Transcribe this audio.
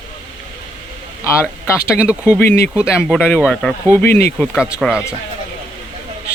আর কাজটা কিন্তু খুবই নিখুঁত, এমব্রয়ডারি ওয়ার্কার, খুবই নিখুঁত কাজ করা আছে।